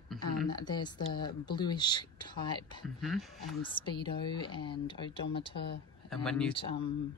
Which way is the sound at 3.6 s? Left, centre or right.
Centre.